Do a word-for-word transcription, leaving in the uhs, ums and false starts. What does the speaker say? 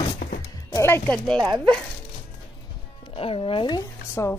Like a glove. Alrighty, so.